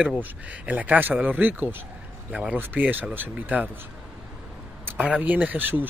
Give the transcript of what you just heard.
En la casa de los ricos, lavar los pies a los invitados. Ahora viene Jesús.